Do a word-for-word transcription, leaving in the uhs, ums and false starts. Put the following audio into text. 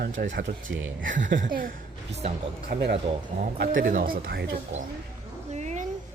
원짜리 사줬지. 네. 비싼 건 카메라도 어? 배터리 넣어서 다 해줬고. 물론.